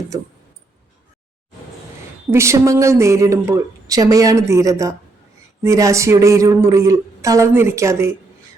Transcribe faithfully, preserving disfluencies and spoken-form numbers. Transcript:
വിഷമങ്ങൾ നേരിടുമ്പോൾ ക്ഷമയാണ് ധീരത. നിരാശയുടെ ഇരുൾമുറിയിൽ തളർന്നിരിക്കാതെ.